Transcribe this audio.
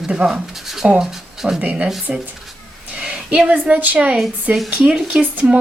2О11. І визначається кількість.